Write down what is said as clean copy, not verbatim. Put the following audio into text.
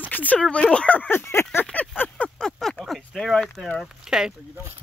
Considerably warmer there. Okay, stay right there. Okay. So you don't.